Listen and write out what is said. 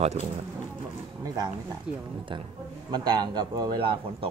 ห่อถุงครับ ไม่ต่างไม่ต่าง เกี่ยว ไม่ต่าง มันต่างกับเวลาฝนตก